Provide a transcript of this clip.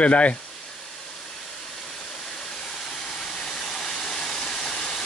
Dai.